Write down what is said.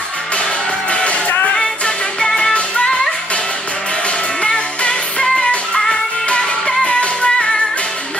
왜 쫄쫄 따라와? 나쁜 사람 아니라면 따라와.